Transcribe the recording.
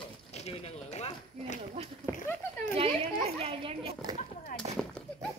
Dư năng lượng quá. Dư năng lượng quá. Dây.